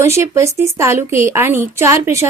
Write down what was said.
235 तालुके आणि चार.